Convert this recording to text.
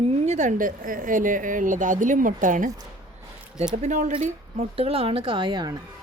കുഞ്ഞു തണ്ട് ഇല ഉള്ളത്, അതിലും മൊട്ടാണ്. ഇതൊക്കെ പിന്നെ ഓൾറെഡി മൊട്ടുകളാണ്, കായാണ്.